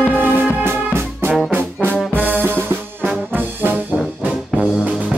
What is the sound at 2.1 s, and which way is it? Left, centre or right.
Music, right.